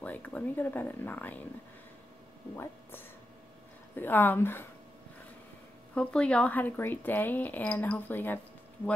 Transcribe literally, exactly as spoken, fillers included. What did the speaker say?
Like, let me go to bed at nine. What? Um, hopefully y'all had a great day, and hopefully you got